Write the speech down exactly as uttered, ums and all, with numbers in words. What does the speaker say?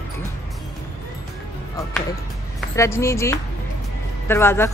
Okay Rajni जी, दरवाज़ा।